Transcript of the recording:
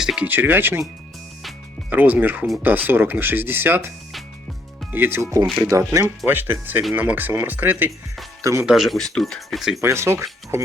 Такий черв'ячний. Розмір хомута 40 на 60. Є цілком придатним. Бачите, це він на максимум розкритий. Тому навіть ось тут під цей поясок хомут.